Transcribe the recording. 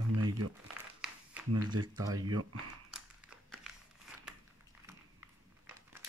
Meglio nel dettaglio.